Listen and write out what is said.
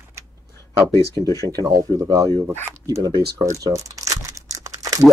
How base condition can alter the value of even a base card. So the